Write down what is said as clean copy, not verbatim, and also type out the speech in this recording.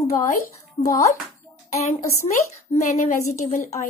Bowl and उसमें मैंने vegetable oil.